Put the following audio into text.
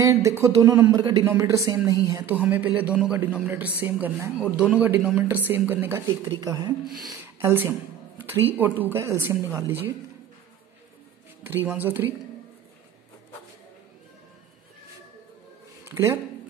देखो दोनों नंबर का डिनोमिनेटर सेम नहीं है, तो हमें पहले दोनों का डिनोमिनेटर सेम करना है, और दोनों का डिनोमिनेटर सेम करने का एक तरीका है एलसीएम। 3 और 2 का एलसीएम निकाल लीजिए, 3 1 3, क्लियर।